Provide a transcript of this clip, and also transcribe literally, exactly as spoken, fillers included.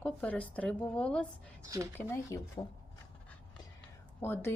Перестрибувала з гілки на гілку. Один.